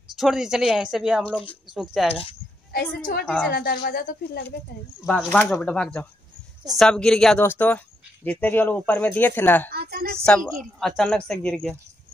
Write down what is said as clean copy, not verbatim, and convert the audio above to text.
छोड़ दीजिए, चलिए ऐसे भी हम लोग सूख जाएगा। ऐसे छोड़ दीजिए ना, दरवाजा तो फिर लगबे करेगा। भाग भाग जाओ बेटा, भाग जाओ। सब गिर गया दोस्तों, जितने भी हम लोग ऊपर में दिए थे ना, सब अचानक से गिर गया।